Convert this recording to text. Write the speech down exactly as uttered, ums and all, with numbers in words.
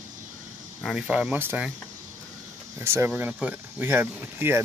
ninety-five Mustang. Like I said, we're gonna put, we had, he had.